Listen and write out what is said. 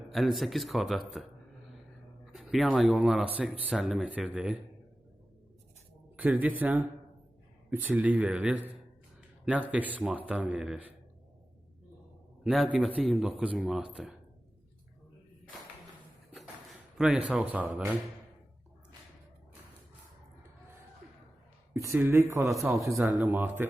58 kvadratdır. Bir yana yolun arası 350 metrdir. Kreditlə 3 illik verilir. Nəqd 500 manatdan verilir. Nəqd qiyməti 29 min manatdır. Bura yataq otağıdır. 3 illik kvadratı 650 manatdır.